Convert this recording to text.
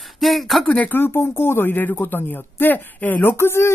で、各ね、クーポンコードを入れることによって、60